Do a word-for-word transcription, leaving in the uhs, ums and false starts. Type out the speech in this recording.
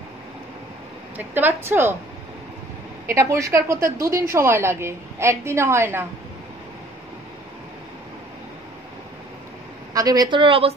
দেখতে পাচ্ছ? এটা পরিষ্কার করতে দুদিন সময় লাগে, একদিনে হয় না। আগে ভেতরের অবস্থা।